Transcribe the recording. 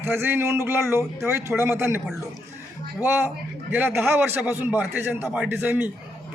18ची निवडणूक लढलो तेव्हाही थोड्या मतांनी पडलो व गेल्या 10 वर्षापासून भारतीय जनता पार्टीचं मी.